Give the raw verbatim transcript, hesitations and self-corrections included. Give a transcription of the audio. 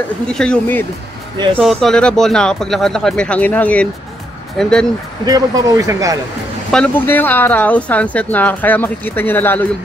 Hindi siya humid. Yes. So tolerable na kapaglakad-lakad, may hangin-hangin. And then Hindi ka magpapawisan ka lang. Palubog na yung araw, sunset na, kaya makikita niyo na lalo yung